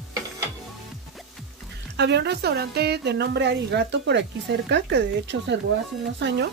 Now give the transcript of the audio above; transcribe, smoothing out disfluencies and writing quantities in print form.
Había un restaurante de nombre Arigato por aquí cerca, que de hecho cerró hace unos años.